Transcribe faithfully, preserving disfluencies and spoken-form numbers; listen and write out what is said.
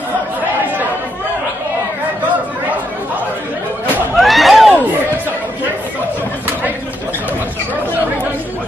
Oh!